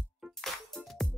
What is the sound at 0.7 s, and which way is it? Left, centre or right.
Music, centre.